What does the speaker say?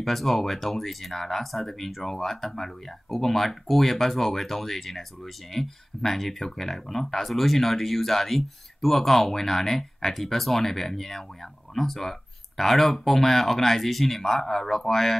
Password ကိုပဲသုံးစေချင်တာလားစသဖြင့်ကျွန်တော်ကသတ်မှတ်လို့ရတယ်။ဥပမာကိုယ့်ရဲ့ password ကိုပဲသုံးစေချင်တယ်ဆိုလို့ရှိရင်အမှန်ခြစ်ဖြုတ်ခဲ့လိုက်ပေါ့နော်။ဒါဆိုလို့ရှိရင်တော့ဒီ user ဒီသူ့ account ဝင်တာနဲ့ဒီ password နဲ့ပဲအမြဲတမ်းဝင်ရမှာပေါ့နော်။ဆိုတော့ဒါကတော့ပုံမှန် organization တွေမှာ require